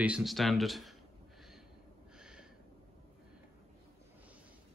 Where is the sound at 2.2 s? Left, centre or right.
Centre.